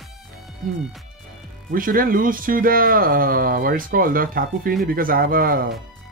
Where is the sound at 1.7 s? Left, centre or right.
Right.